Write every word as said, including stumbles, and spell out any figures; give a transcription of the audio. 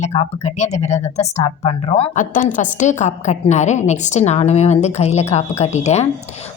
காப்பு கட்டி அந்த விரதத்தை ஸ்டார்ட் பண்ணுறோம். அத்தான் ஃபஸ்ட்டு காப்பு கட்டினாரு. நெக்ஸ்ட்டு நானுமே வந்து கையில் காப்பு கட்டிட்டேன்.